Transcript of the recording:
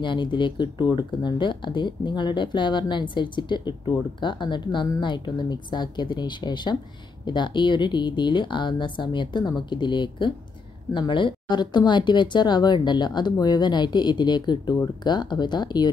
ഞാൻ ഇതിലേക്ക് ഇട്ട് കൊടുക്കുന്നുണ്ട്. അത് നിങ്ങളുടെ ഫ്ലേവറിനനുസരിച്ചിട്ട് ഇട്ട് കൊടുക്കുക. എന്നിട്ട് നന്നായിട്ടൊന്ന് മിക്സ് ആക്കിയതിന് ശേഷം ഇതാ ഈ ഒരു രീതിയിൽ ആകുന്ന സമയത്ത് നമുക്കിതിലേക്ക് നമ്മൾ വറുത്ത് മാറ്റി വെച്ച റവ ഉണ്ടല്ലോ, അത് മുഴുവനായിട്ട് ഇതിലേക്ക് ഇട്ട് കൊടുക്കുക. അപ്പോൾ ഇതാ ഈ ഒരു